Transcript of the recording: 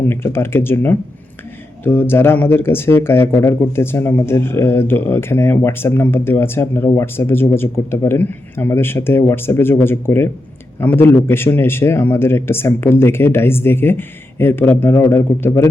অন্য একটা পার্কের জন্য। তো যারা আমাদের কাছে কায়াক অর্ডার করতে চান, আমাদের এখানে হোয়াটসঅ্যাপ নাম্বার দেওয়া আছে, আপনারা হোয়াটসঅ্যাপে যোগাযোগ করতে পারেন। আমাদের সাথে হোয়াটসঅ্যাপে যোগাযোগ করে আমাদের লোকেশনে এসে আমাদের একটা স্যাম্পল দেখে, ডাইস দেখে এরপর আপনারা অর্ডার করতে পারেন।